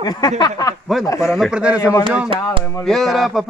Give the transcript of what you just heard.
Bueno, para no perder esa emoción, piedra, papel.